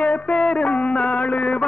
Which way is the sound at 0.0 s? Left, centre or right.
Left.